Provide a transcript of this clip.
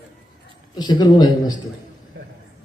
तर शेखर भाऊ राहिले नसते.